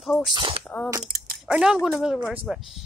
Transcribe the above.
Post. Right now I'm going to Miller Brothers, but